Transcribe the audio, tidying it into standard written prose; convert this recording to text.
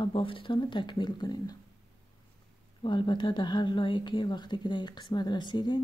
بافتتان تکمیل کنین. و البته در هر لایه که وقتی که در این قسمت رسیدین.